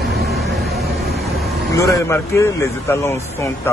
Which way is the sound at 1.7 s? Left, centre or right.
Centre.